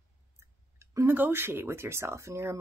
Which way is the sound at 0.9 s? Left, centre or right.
Right.